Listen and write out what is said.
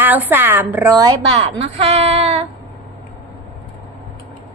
าว 300 บาทนะคะ